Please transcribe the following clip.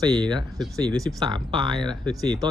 นะ14 หรือ 13 ปลายแหละ14 ต้น